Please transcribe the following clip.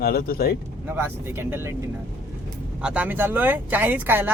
आलं तो साईट. नको, असू दे, candle light dinner. आता आम्ही चाललोय चायनीज खायला.